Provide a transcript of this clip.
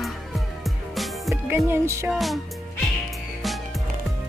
Ba't ganyan siya?